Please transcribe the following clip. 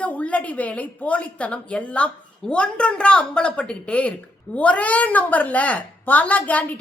உள்ளடி வேலை, போலித்தனம் எல்லாம் ஒன்றொன்றா அம்பலப்பட்டுக்கிட்டே இருக்கு. ஒரே நம்பர்ல பல கேண்டிடேட்.